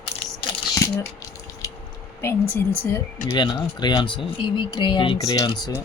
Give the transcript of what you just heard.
Sketch pencils. ఇవేనా crayons? ఇవి crayons. Crayons.